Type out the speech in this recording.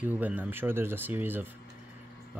Cube, and I'm sure there's a series of